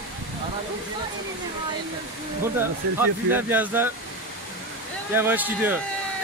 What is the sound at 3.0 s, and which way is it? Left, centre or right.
Speech, centre.